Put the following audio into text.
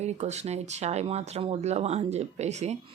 బయటికి వచ్చిన ఈ చాయ్ మాత్రం వదలవా అని చెప్పేసి.